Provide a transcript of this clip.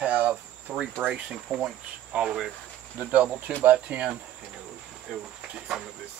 Have three bracing points. All the way. The double 2x10. And it will get some of this.